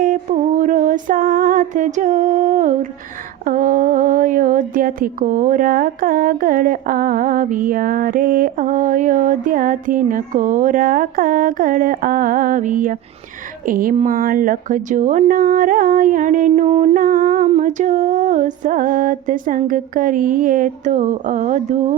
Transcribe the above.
પૂરો સાથ જો. અયોધ્યાથી કોરા કાગળ આવ્યા રે, અયોધ્યાથી ન કોરા કાગળ આવ્યા. એમાં લખજો નારાયણનું નામ જો, સત્સંગ કરીએ તો અધૂ.